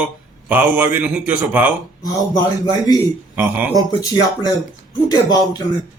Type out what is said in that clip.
ભાવ વાવીને શું કહો છો ભાવ? ભાવ ભાળી વાવી હા હા તો પછી આપણે તૂટે ભાવ તને.